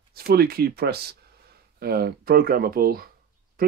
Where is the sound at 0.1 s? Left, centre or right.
Right.